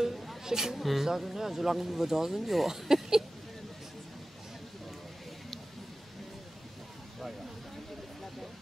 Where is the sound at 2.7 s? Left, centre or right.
Centre.